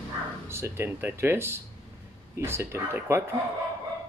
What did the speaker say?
73 y 74.